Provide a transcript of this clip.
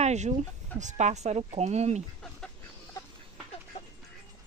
Caju, os pássaros comem.